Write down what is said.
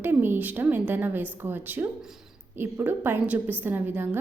మీ ఇష్టం, ఎంతైనా వేసుకోవచ్చు. ఇప్పుడు పైన చూపిస్తున్న విధంగా.